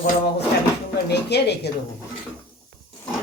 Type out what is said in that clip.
গরম অবস্থায় আমি সুন্দর মেখে রেখে দেবো।